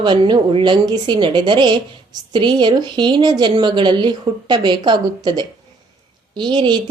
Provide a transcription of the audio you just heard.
ಉಲ್ಲಂಘಿಸಿ ನಡೆದರೆ ಸ್ತ್ರೀಯರು ಹೀನ ಜನ್ಮಗಳಲ್ಲಿ ಹುಟ್ಟಬೇಕಾಗುತ್ತದೆ. ಈ ರೀತಿ.